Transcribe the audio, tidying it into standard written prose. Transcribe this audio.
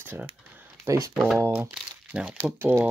To baseball, now football.